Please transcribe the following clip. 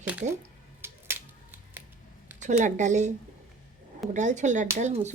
খেতে। ছোলার ডালে, ডাল, ছোলার ডাল, মুসুর।